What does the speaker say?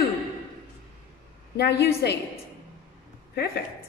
Now you say it. Perfect.